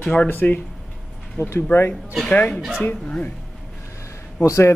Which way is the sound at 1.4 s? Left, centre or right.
Left.